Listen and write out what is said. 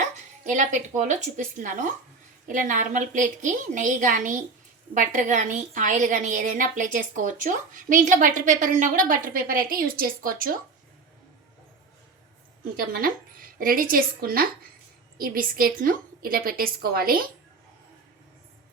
ఎలా పెట్టుకోవాలో చూపిస్తున్నాను. ఇలా నార్మల్ ప్లేట్కి నెయ్యి కానీ బటర్ కానీ ఆయిల్ కానీ ఏదైనా అప్లై చేసుకోవచ్చు. మీ ఇంట్లో బటర్ పేపర్ ఉన్నా కూడా బటర్ పేపర్ అయితే యూజ్ చేసుకోవచ్చు. ఇంకా మనం రెడీ చేసుకున్న ఈ బిస్కెట్ను ఇలా పెట్టేసుకోవాలి.